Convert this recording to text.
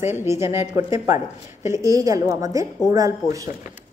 Regenerate করতে পারে। তাহলে এই গেল আমাদের ওরাল পোর্শন।